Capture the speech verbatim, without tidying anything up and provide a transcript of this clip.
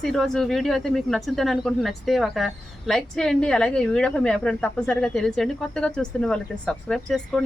ఈరోజు వీడియో అయితే మీకు నచ్చుతుందని అనుకుంటున్నా. నచ్చితే ఒక లైక్ చేయండి. అలాగే ఈ వీడియోపై మీ అభిప్రాయం తప్పనిసరిగా తెలియజేయండి. కొత్తగా చూస్తున్న వాళ్ళైతే సబ్స్క్రైబ్ చేసుకోండి.